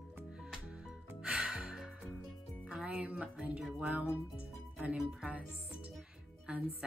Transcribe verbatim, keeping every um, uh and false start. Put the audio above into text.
I'm underwhelmed, unimpressed, unsatisfied.